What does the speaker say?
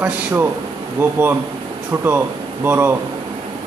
প্রকাশ্য, গোপন, ছোট, বড়।